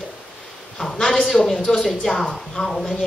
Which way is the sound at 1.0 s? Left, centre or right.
Centre.